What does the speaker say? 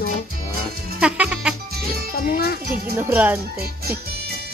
Kamu nga. Ignorante.